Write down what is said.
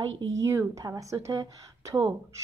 You، توسط تو.